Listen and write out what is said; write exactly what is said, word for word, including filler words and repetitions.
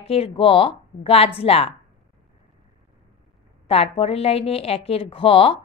একের গ গাজলা। তারপরের লাইনে একের ঘ।